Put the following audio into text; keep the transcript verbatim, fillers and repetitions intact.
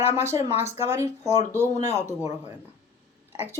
মাসের মাসকাবারির ফর্দও মনে হয় অত বড় হয় না। অ্যাকচুয়ালি।